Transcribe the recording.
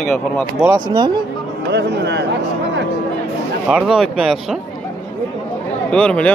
Hurmatli bolasi bilanmi? Bolasi bilan. Arzon aytmayapsiz. 4 million.